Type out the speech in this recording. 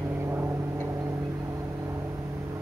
(no speech)